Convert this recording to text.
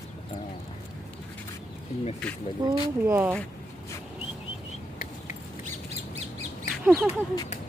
Ah. Ini masih kembali. Oh, ya.